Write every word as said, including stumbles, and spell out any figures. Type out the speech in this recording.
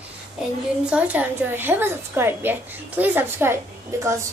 And Unisoy channel, if you haven't subscribed yet, please subscribe because.